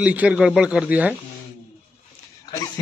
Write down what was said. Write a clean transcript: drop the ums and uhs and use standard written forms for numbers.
लिखकर गड़बड़ कर दिया है।